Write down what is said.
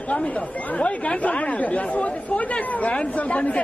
போய் கேன்சல் பண்ணிக்க. கேன்சல் பண்ணிக்க.